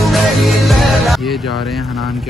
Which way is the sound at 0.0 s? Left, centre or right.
Centre.